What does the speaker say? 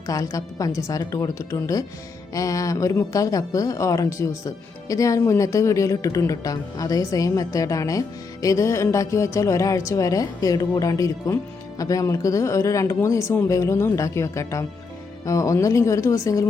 1/4 cup പഞ്ചസാര ഇട്ട് കൊടുത്തിട്ടുണ്ട്. ഒരു 3/4 cup orange juice. ഇത് ഞാൻ മുന്നത്തെ വീഡിയോയിൽ ഇട്ടിട്ടുണ്ട് കേട്ടോ. അതേ സെയിം മെത്തേഡാണ്. ഇത് ഉണ്ടാക്കി വെച്ചാൽ ഒരാഴ്ച വരെ കേടുകൂടാണ്ടിരിക്കും. അപ്പോൾ നമ്മൾക്കിത് ഒരു 2-3 ദിവസം മുമ്പെങ്കിലും ഒന്ന് ഉണ്ടാക്കി വെക്കാം കേട്ടോ. ഒന്നല്ലെങ്കിൽ ഒരു ദിവസമെങ്കിലും.